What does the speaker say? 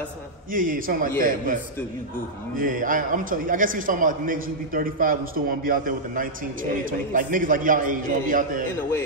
Yeah, something like that. You stupid, you goofy. Yeah, I'm telling you, I guess he was talking about like niggas who be 35 who still want to be out there with the 19, 20, 20, like niggas like y'all age want to be out there. In a way.